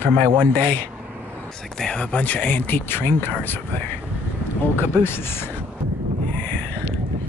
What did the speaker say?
For my one day. Looks like they have a bunch of antique train cars over there. Old cabooses. Yeah.